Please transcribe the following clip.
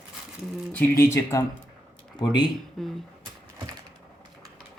Chilli chicken പൊടി.